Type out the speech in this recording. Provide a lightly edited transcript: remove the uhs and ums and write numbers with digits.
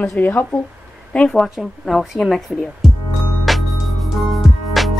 This video helpful. Thanks for watching, and I will see you in the next video.